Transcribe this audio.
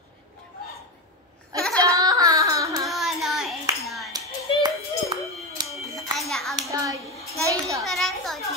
अच्छा, हाँ। No, it's not. Later. थोड़ा सोचने।